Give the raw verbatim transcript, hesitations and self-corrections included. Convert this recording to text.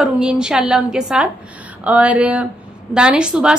करूँगी इंशाल्लाह उनके साथ। और दानिश सुबह।